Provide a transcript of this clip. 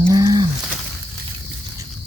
งาม